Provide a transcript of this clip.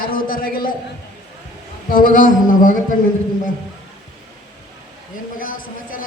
ಯಾರು ಉದ್ಧಾರ ಆಗಿಲ್ಲ. ಬಾ ಮಗ, ನಾ ಬಾಗತ್ತಾಗ ನಿಂದಿರ್ತೀನಿ ಬಾ. ಏನ್ ಮಗ ಸಮಾಚಾರ?